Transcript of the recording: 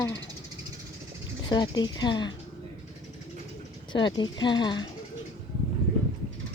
สวัสดีค่ะ สวัสดีค่ะ